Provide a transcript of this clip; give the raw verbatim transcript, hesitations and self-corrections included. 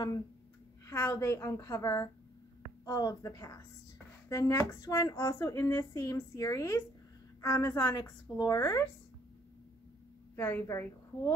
Um, how they uncover all of the past. The next one, also in this same series, Amazon Explorers. Very, very cool.